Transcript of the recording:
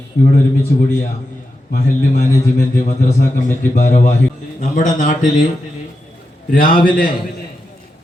ഇവിടെ ഒരുമിച്ച് കൂടിയ മഹല്ല് മാനേജ്മെന്റ്, മദ്രസ കമ്മിറ്റി ഭാരവാഹി, നമ്മുടെ നാട്ടില് രാവിലെ.